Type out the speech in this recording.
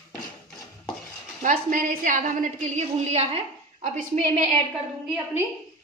बस मैंने इसे आधा मिनट के लिए भून लिया है। अब इसमें मैं ऐड कर दूंगी अपनी